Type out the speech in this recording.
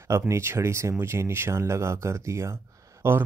अपनी छड़ी से मुझे निशान लगा कर दिया और।